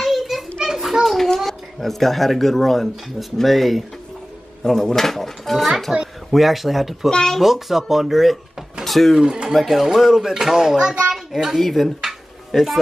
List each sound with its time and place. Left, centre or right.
0.0 s children playing: centre
1.0 s a child's voice: centre
5.9 s speech: centre
7.1 s speech: left
7.3 s speech: centre
9.2 s speech: centre
9.5 s speech: centre